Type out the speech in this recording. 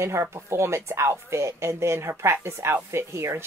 In her performance outfit and then her practice outfit here. And